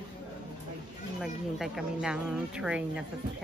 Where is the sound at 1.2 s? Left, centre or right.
Centre.